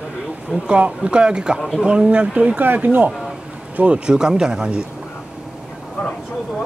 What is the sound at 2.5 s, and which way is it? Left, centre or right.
Speech, right.